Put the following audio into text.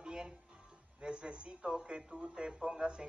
También necesito que tú te pongas en